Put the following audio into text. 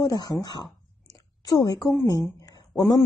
说得很好。作为公民，我们。